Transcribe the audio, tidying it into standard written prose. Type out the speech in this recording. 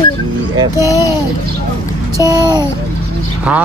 E, F. K. J. हाँ।